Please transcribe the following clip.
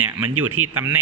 เนี่ยมันอยู่ที่ตำแหน่ง